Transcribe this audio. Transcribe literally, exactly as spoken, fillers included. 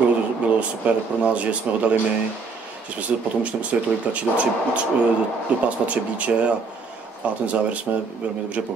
Bylo super pro nás, že jsme ho dali my, že jsme se potom už nemuseli tolik tlačit do, tři, do, do pásma Třebíče a, a ten závěr jsme velmi dobře.